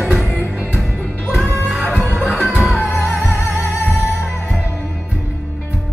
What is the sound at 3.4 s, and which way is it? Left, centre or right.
Music, left.